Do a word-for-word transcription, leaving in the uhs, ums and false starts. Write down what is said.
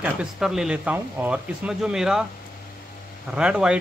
Capacitor ले लेता हूँ और इसमें जो मेरा रेड वाइट।